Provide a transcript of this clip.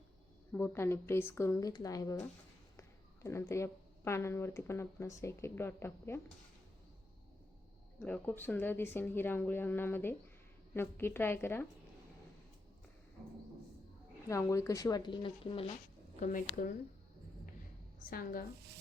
बोटाने प्रेस करून घेतला आहे बघा. त्यानंतर या पानांवरती पण आपण असं एक एक डॉट टाकूया. बघा, खूप सुंदर दिसेल ही रांगोळी अंगणामध्ये. नक्की ट्राय करा. रांगोळी कशी वाटली नक्की मला कमेंट करून सांगा.